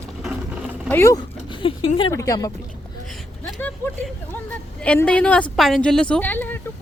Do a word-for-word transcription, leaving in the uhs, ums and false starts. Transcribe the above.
അയ്യോ, ഇങ്ങനെ പിടിക്കാം, അമ്മ പിടിക്കാം. എന്തായിരുന്നു ആ പഴഞ്ചൊല്ല് സു?